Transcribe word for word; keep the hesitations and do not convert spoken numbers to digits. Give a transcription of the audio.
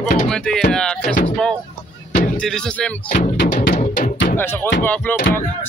Men det er Christiansborg. Det er lige så slemt. Altså rød blok, blå blok.